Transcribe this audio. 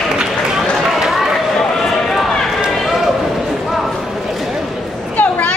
Let's go, Ryan.